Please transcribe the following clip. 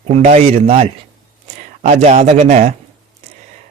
ഉണ്ടായിരുന്നാൽ ആ ജാതകന്